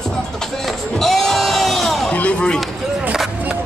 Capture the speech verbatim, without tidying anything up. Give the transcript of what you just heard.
Delivery.